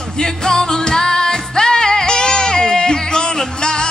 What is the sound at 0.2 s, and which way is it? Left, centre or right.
Music, left.